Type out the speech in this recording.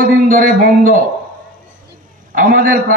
দিন ধরে বন্ধ। আমাদের।